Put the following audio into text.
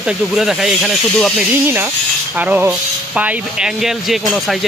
একটু ঘুরে দেখাই। এখানে শুধু আপনি রিংই না, আরও পাইপ, অ্যাঙ্গেল যে কোনো সাইজের।